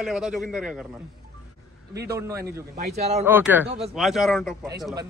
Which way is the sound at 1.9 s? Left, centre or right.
Right.